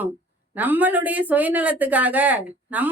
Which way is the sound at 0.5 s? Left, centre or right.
Centre.